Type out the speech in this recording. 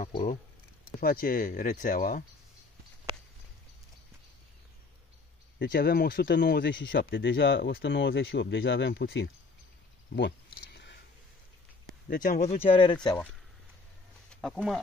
Acolo. Face rețeaua. Deci avem 197, deja 198, deja avem puțin. Bun. Deci am văzut ce are rețeaua. Acum